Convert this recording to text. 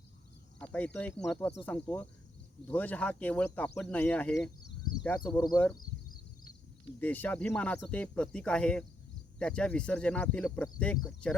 आता इथं एक महत्त्वाचं सांगतो, ध्वज हा केवळ कापड नाही आहे, त्याचबरोबर देशाभिमानाचं ते प्रतीक आहे. त्याच्या विसर्जनातील प्रत्येक चरण.